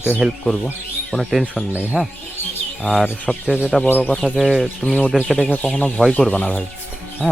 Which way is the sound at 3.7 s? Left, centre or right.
Centre.